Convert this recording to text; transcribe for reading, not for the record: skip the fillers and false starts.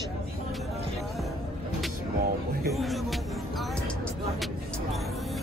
Small.